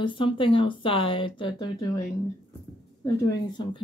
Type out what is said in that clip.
There's something outside that they're doing. They're doing some